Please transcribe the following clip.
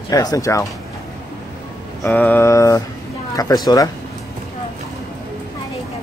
Hey, xin chào. Cà phê soda.